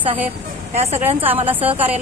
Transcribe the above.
साहेब या सगळ्यांचं आम्हाला सहकार्य.